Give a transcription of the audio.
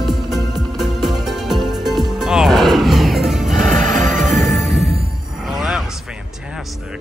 Oh. Well, that was fantastic.